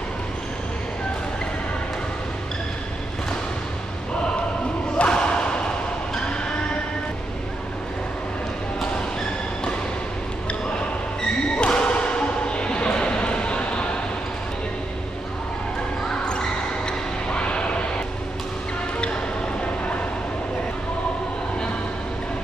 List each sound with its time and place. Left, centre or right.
4.9 s slam: left
11.5 s basketball bounce: left
16.1 s basketball bounce: left